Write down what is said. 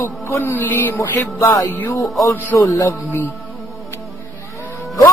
Kun li muhibba, you also love me. Go.